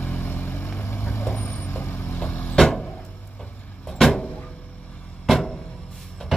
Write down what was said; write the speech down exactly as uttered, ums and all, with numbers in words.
(no speech)